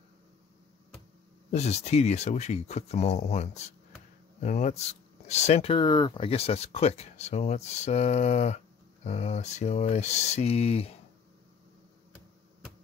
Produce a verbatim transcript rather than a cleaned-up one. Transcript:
This is tedious. I wish you could click them all at once. And let's center, I guess that's click. So let's uh, uh, C L I C.